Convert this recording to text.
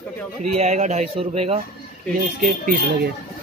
फिर ये आएगा 250 रुपये का, ये इसके पीस लगे।